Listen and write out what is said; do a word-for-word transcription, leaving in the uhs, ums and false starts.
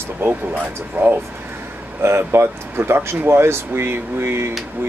The vocal lines of Ralf. Uh, but production-wise, we, we, we.